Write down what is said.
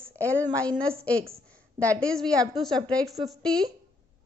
L minus X, that is we have to subtract 50.